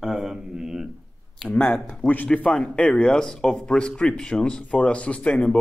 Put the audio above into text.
map which define areas of prescriptions for a sustainable